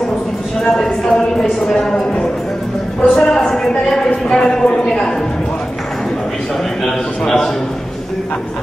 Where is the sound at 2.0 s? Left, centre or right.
Centre.